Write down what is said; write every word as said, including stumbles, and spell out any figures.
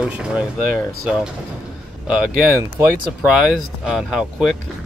Ocean right there. So uh, again, quite surprised on how quick.